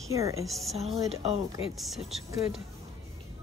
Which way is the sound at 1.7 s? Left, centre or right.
Centre.